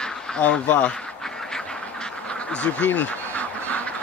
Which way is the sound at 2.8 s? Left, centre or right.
Left.